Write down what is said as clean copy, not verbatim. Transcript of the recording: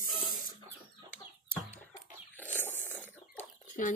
ឆ្ងាញ់។